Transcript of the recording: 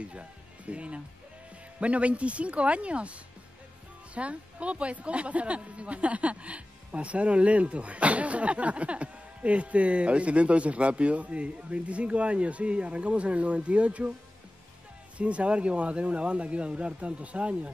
Sí. Divino. Bueno, 25 años. ¿Ya? ¿Cómo pasaron 25 años? Pasaron lento. A veces lento, a veces rápido. Sí, 25 años, sí. Arrancamos en el 98, sin saber que íbamos a tener una banda que iba a durar tantos años.